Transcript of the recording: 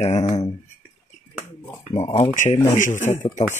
Mos aub tsheb mog zug txhob tuaj tau.